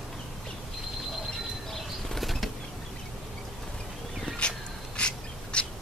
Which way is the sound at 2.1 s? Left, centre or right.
Centre.